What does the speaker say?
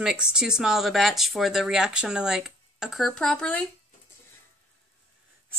Mix too small of a batch for the reaction to like occur properly.